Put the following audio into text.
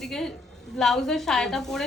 এদিকে ব্লাউজের শাড়িটা পরে।